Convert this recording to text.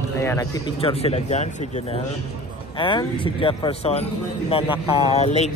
Ayan, nagpipicture sila dyan, si Janelle and si Jefferson na naka-lake.